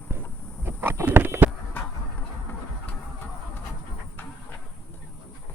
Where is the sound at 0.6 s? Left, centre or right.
Right.